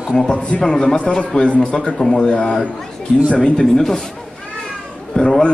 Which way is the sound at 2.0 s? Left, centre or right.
Centre.